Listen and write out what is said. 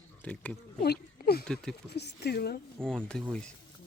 Таке. Ой. Ти Пустила. О, дивись.